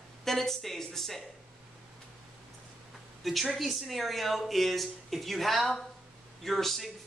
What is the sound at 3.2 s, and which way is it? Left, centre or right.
A woman's voice, centre.